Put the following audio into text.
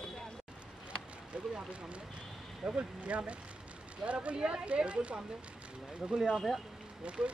रकुल यहाँ पे सामने, रकुल यहाँ पे, यार रकुल यहाँ रकुल सामने, रकुल यहाँ पे। रकुल।